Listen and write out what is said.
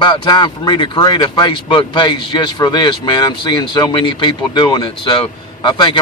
About time for me to create a Facebook page just for this, man. I'm seeing so many people doing it, so I think